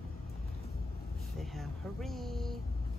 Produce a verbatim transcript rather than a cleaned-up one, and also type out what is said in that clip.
They have hooray.